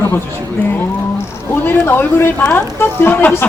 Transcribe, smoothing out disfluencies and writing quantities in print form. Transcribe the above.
봐주시고요. 네. 오늘은 얼굴을 마음껏 드러내주신.